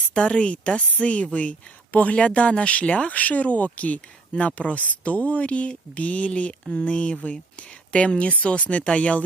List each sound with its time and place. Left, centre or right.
0.1 s a woman's voice: centre